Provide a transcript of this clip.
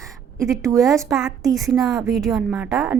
ఇది 2 years back తీసిన video అనమాట.